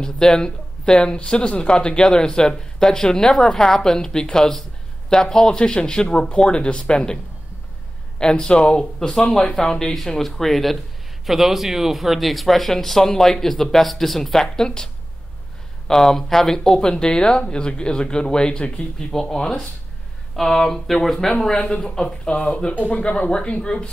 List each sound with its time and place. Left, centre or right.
0.0 s speech: centre
8.2 s speech: left
9.1 s speech: centre
9.4 s speech: centre
11.2 s speech: centre
15.9 s speech: centre
20.3 s speech: centre